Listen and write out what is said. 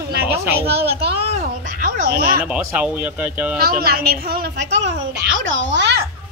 Làm giống đẹp hơn là có hòn đảo đồ á. Nó bỏ sâu cho không, làm đẹp hơn là phải có hòn đảo đồ á.